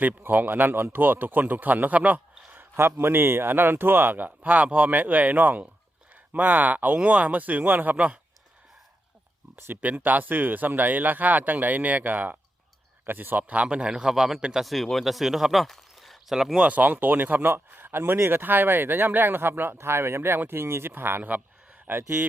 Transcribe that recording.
ลิปของอนันต์ออนทัวร์ทุกคนทุกท่านเนาะครับเนาะ ครับมื้อนี้อนันต์ออนทัวร์ก็พาพ่อแม่เอื้อยน้อง มาเอางัวมาซื้องัวนะครับเนาะ สิเป็นตาซื้อส่ำใดราคาจังใดแน่ก็สิสอบถามเพิ่นให้นะครับว่ามันเป็นตาซื้อบ่เป็นตาซื้อเนาะครับเนาะ สำหรับงัวสองตัวนี่ครับเนาะอันมื้อนี้ก็ถ่ายไว้แต่ยามแลงนะครับเนาะถ่ายไว้ยามแลงวันที่25นะครับไอ้ที่